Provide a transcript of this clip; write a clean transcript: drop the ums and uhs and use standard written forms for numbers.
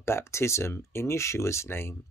Baptism in Yeshua's name.